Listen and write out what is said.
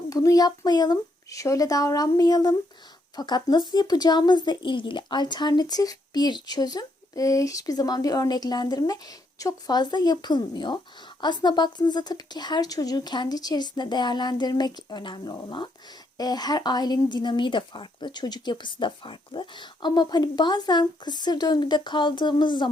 Bunu yapmayalım, şöyle davranmayalım. Fakat nasıl yapacağımızla ilgili alternatif bir çözüm hiçbir zaman bir örneklendirme çok fazla yapılmıyor. Aslında baktığınızda tabii ki her çocuğu kendi içerisinde değerlendirmek önemli olan. Her ailenin dinamiği de farklı, çocuk yapısı da farklı. Ama hani bazen kısır döngüde kaldığımız zaman